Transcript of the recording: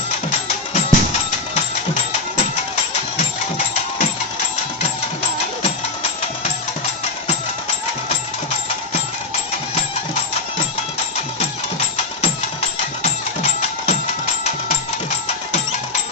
(no speech)